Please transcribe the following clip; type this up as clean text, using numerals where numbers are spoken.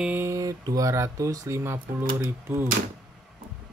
250.000.